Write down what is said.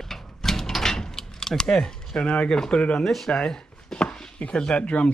Okay, so now I got to put it on this side because that drum